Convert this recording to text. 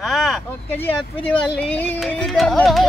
हाँ। ओके जी, हैप्पी दिवाली।